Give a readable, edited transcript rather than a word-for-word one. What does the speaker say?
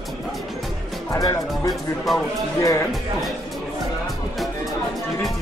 Allez la trouver, tu ne veux pas au filet. Hein?